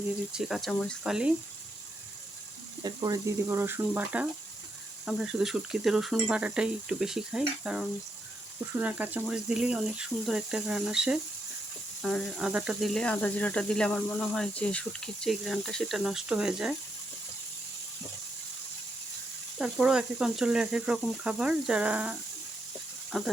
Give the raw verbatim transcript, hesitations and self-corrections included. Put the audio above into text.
দিয়ে দিচ্ছি কাঁচামরিচ ফালি। এরপরে দিয়ে দিব রসুন বাটা। আমরা শুধু শুটকিতে রসুন বাটাটাই একটু বেশি খাই, কারণ রসুন আর কাঁচামরিচ দিলেই অনেক সুন্দর একটা ঘ্রাণ আসে। আর আদাটা দিলে, আদা জিরাটা দিলে আমার মনে হয় যে শুটকির যে ঘ্রাণটা সেটা নষ্ট হয়ে যায়। তারপরেও এক এক অঞ্চলের এক এক রকম খাবার, যারা আদা।